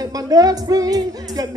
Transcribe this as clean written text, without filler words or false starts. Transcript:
My nerves free. Get